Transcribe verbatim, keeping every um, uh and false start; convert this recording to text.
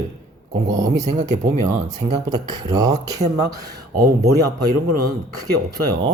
곰곰이 생각해 보면 생각보다 그렇게 막 어우, 머리 아파 이런 거는 크게 없어요.